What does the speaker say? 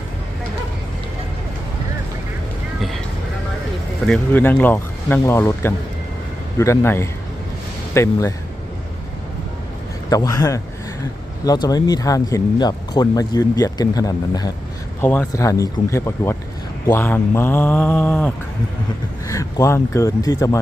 นี่ ตอนนี้ก็คือนั่งรอรถกัน อยู่ด้านใน เต็มเลย แต่ว่า เราจะไม่มีทางเห็นแบบคนมายืนเบียดกันขนาดนั้นนะฮะ เพราะว่าสถานีกรุงเทพอภิวัฒน์กว้างมาก กว้างเกินที่จะมา